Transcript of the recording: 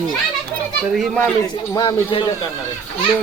तर ही मामीची लोन काढणार आहे. लोन.